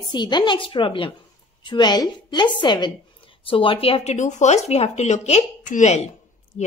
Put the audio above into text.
See the next problem. 12 plus 7. So what we have to do first, we have to locate 12.